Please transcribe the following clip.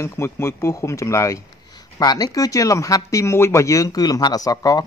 ក្មួយក្មួយពុះហ៊ុំចម្លើយ។ បាទ នេះគឺជាលំហាត់ទី1របស់យើង គឺលំហាត់អក្សរក។